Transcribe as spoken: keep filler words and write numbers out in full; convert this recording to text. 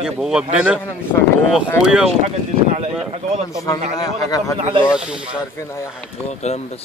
هو ابننا وهو أخويا. مفيش حاجة تدلنا على اي حاجة ولا طمنا مش فاهمين اي عليه ولا حاجة لحد طمنا على اي دلوقتي ومش عارفين اي حاجة. هو كلام بس.